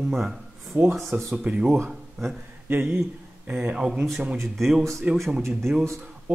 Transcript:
Uma força superior, né? E aí, alguns chamam de Deus, eu chamo de Deus.